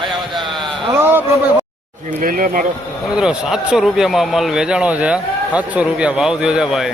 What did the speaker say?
મિત્રો, 700 રૂપિયામાં માલ વેચાણો છે. 700 રૂપિયા ભાવ થયો છે ભાઈ.